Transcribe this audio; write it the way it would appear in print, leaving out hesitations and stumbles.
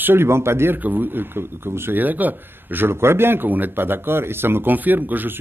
Absolument pas dire que vous soyez d'accord. Je le crois bien que vous n'êtes pas d'accord et ça me confirme que je suis.